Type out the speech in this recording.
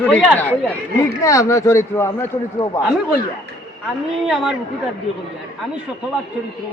ঠিক না। কইয়ার, কইয়ার। ঠিক না আপনার চরিত্র, আপনার চরিত্র বাদ। আমি কইয়ার, আমি আমার বুকুত আত দি কইয়ার, আমি শতভাগ চরিত্র।